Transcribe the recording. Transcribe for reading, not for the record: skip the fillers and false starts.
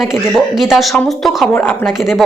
দেব, গীতার সমস্ত খবর আপনাকে দেব।